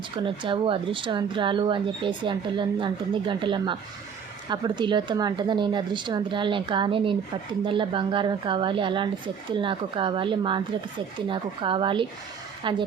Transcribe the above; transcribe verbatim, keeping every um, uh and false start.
వచ్చావు, అదృష్టవంతురాలు అని చెప్పేసి అంటు అంటుంది గంటలమ్మ. అప్పుడు తిలోత్తమ అంటుంది, నేను అదృష్టవంతురాలనే కానీ నేను పట్టిందల్లా బంగారం కావాలి, అలాంటి శక్తులు నాకు కావాలి, మాంత్రిక శక్తి నాకు కావాలి అని చెప్పి.